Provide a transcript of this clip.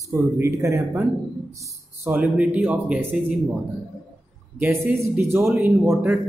इसको read करें अपन। Solubility of gases in water. Gases dissolve in water.